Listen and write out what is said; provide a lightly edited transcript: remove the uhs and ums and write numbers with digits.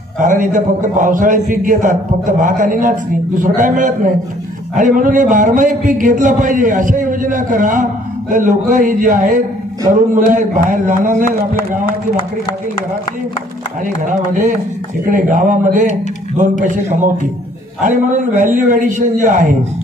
कारण इथं फक्त पावसाळी पीक घेतात, फक्त भात आणि नाचणी, दुसरं काय मिळत नाही. आणि म्हणून हे बारमाही पीक घेतलं पाहिजे, अशा योजना करा तर लोक ही जी आहेत, तरुण मुलं आहेत, बाहेर जाणार नाहीत, आपल्या गावातली भाकरी खातील घरातली आणि घरामध्ये इकडे गावामध्ये दोन पैसे कमवतील. आणि म्हणून व्हॅल्यू ॲडिशन जे आहे.